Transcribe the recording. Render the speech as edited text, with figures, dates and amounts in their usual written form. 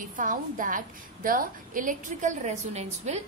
We found that the electrical resonance will